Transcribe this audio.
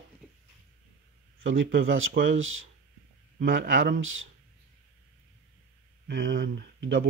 Felipe Vasquez, Matt Adams, and the double